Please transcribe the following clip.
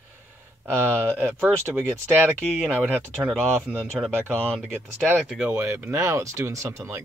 At first it would get staticky and I would have to turn it off and then turn it back on to get the static to go away, but now it's doing something like